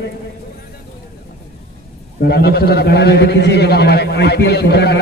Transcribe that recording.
गाना रेडी कीजिएगा। आईपीएल कोटा।